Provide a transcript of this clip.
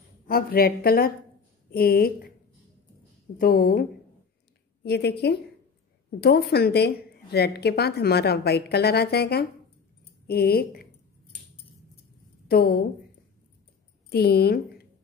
अब red colour 1 2, ये देखिए 2 फंदे रेड के बाद हमारा वाइट कलर आ जाएगा। 1 2 3।